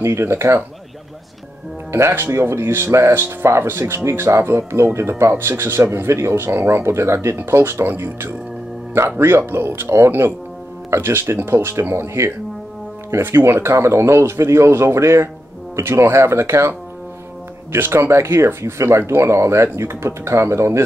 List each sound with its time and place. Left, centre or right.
0.0 s speech: right
1.9 s speech: right
17.7 s speech: right